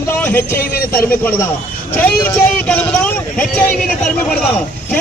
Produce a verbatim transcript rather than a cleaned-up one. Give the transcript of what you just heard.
హెచ్ఐవిని తరిమి కొడదాం. చేయి చేయి కలుపుదాం, హెచ్ఐవిని తరిమి కొడదాం.